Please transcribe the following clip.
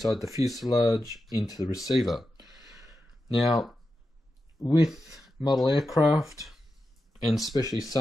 Inside the fuselage into the receiver. Now, with model aircraft, and especially